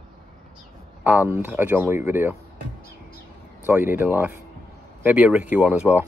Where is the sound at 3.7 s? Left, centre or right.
Centre.